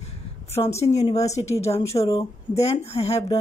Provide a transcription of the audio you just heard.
From Sindh University, Jamshoro. Then I have done